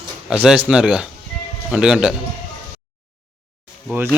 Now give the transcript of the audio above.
అసహిస్తున్నారుగా 1 గంట భోజనం.